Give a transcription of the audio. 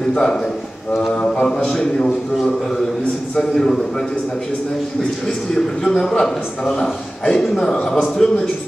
По отношению к несанкционированной протестной общественной активности есть и определенная обратная сторона, а именно обостренная.